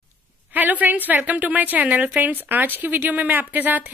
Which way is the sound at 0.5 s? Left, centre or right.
Right.